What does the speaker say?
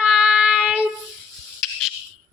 Bye.